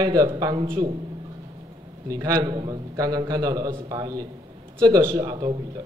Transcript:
的帮助，你看我们刚刚看到的28页，这个是 Adobe 的。